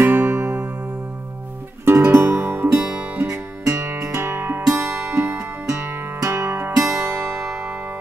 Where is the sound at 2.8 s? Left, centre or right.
Centre.